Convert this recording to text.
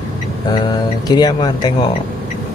Kiri aman, tengok.